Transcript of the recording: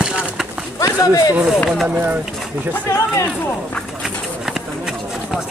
Giusto, loro quando 17.